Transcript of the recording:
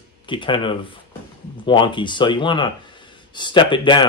get kind of wonky. So you want to step it down.